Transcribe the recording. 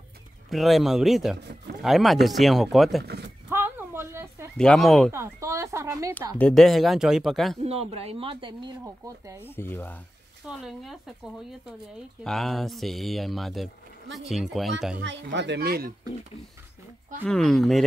Re madurita. Hay más de 100 jocotes. Ah, no molestes. Digamos, toda esa ramita. Desde ese gancho ahí para acá. No, hombre, hay más de 1000 jocotes ahí. Sí, va. Solo en ese cojollito de ahí. Que ah, sí, hay más de 50 ahí. Más de 1000. Mire.